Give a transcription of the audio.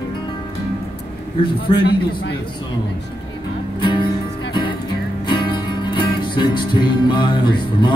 Here's a Fred Eaglesmith song. 16 miles from